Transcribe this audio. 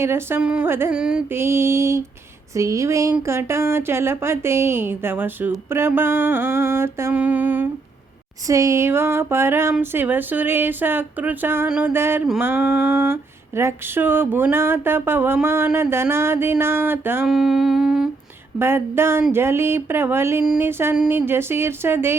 రసం వదంతి శ్రీవేంకటాచలపతే తవ సుప్రభాతం. సేవాపరాం శివసురేశకృశానుధర్మా రక్షోభునాథ పవమానధనాదినాథం బద్ధాంజలి ప్రవలిన్ని సన్నిజ శీర్షదే.